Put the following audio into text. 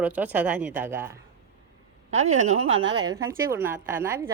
쫓아다니다가 나비가 너무 많아가 영상 찍으러 나왔다. 나비.